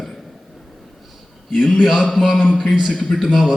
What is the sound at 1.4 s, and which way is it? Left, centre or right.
Speech, centre.